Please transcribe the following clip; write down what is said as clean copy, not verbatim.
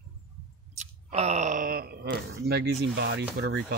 Magnesium body, whatever you call